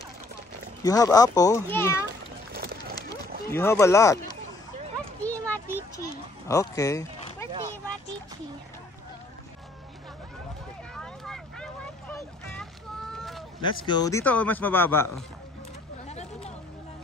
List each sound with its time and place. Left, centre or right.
0.8 s a child's voice: centre
2.5 s clip-clop: right
3.4 s a child's voice: centre
5.2 s a sound: centre
6.5 s speech: centre
11.0 s vehicle: centre
13.6 s a man's voice: centre
16.1 s a sound: centre